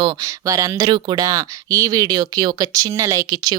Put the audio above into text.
వారందరూ కూడా ఈ వీడియోకి ఒక చిన్న లైక్ ఇచ్చి.